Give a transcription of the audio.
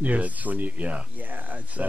Yes. That's when you, yeah. Yeah.